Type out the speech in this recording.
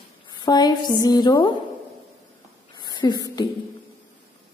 5 0 50.